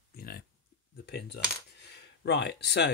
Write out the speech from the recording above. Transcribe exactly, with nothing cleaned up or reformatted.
you know, the pins are. Right, so.